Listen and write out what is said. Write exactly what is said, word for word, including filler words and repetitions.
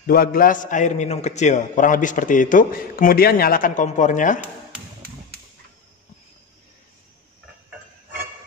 Dua gelas air minum kecil, kurang lebih seperti itu. Kemudian nyalakan kompornya.